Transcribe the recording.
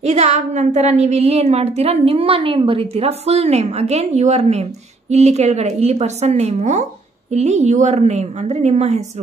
ಇದಾದ ನಂತರ ನೀವು ಇಲ್ಲಿ ಏನು ಮಾಡ್ತೀರಾ, ನಿಮ್ಮ name ಬರೀತೀರಾ, full name, again your name. ಇಲ್ಲಿ ಕೆಳಗಡೆ ಇಲ್ಲಿ ಪರ್ಸನ್ ನೇಮು, ಇಲ್ಲಿ your name ಅಂದರೆ ನಿಮ್ಮ ಹೆಸರು.